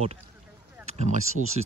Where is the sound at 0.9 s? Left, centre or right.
Right.